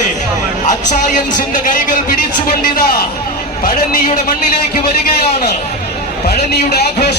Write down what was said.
അച്ചായൻസിന്റെ കൈകൾ പിടിച്ചുകൊണ്ടിതാ പഴനിയുടെ മണ്ണിലേക്ക് വരികയാണ്. പഴനിയുടെ ആഘോഷ.